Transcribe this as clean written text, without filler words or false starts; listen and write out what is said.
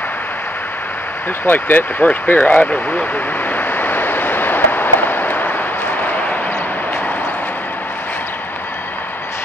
Just like that, the first pair of idler wheels are in.